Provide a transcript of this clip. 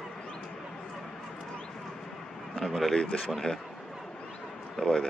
And I'm going to leave this one here. Bye bye.